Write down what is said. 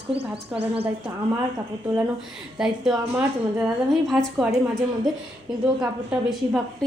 করি, ভাঁজ করানোর দায়িত্ব আমার, কাপড় তোলানোর দায়িত্ব আমার। তোমাদের দাদাভাই ভাঁজ করে মাঝে মধ্যে, কিন্তু ও কাপড়টা বেশিরভাগটাই।